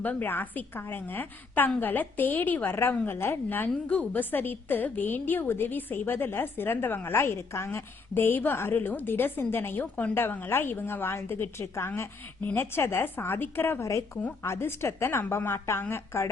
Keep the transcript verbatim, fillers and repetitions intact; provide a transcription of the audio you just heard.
கும்பம் ராசிக்காரங்க தங்களை தேடி வர்றவங்களை நன்கு உபசரித்து வேண்டிய உதவி செய்வதில் சிறந்தவங்களா இருக்காங்க. தெய்வ அருளும் திட சிந்தனையும் கொண்டவங்களா இவங்க வாழ்ந்துகிட்டு இருக்காங்க. நினைச்சதை சாதிக்கிற வரைக்கும் அதிர்ஷ்டத்தை நம்ப மாட்டாங்க.